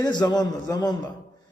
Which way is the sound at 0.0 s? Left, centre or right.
Centre.